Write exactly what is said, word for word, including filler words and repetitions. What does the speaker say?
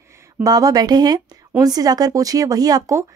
बाबा बैठे हैं, उनसे जाकर पूछिए, वही आपको।